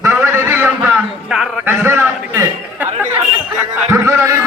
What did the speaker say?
బహుమతి అయితే ఇయ్యంపా. ఖచ్చితంగా. పుట్లూరు అనిల్.